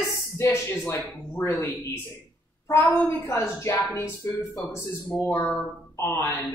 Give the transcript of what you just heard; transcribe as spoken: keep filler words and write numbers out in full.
This dish is like really easy. Probably because Japanese food focuses more on